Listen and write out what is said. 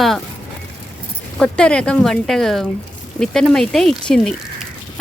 కొత్త రకం వంట విత్తనం అయితే ఇచ్చింది.